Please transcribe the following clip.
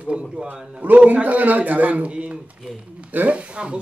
Lo umntakanadi la yino. Eh?